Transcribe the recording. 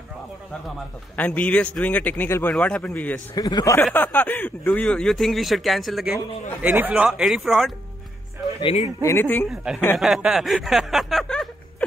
And BVS doing a technical point. What happened, BVS? Do you think we should cancel the game? No. Any flaw? Any fraud? Anything?